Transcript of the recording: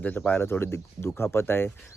त्याच्या पायाला थोडी दुखापत आहे.